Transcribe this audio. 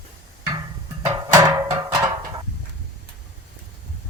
(no speech)